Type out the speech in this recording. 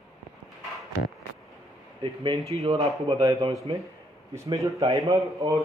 एक मेन चीज़ और आपको बता देता हूँ, इसमें जो टाइमर और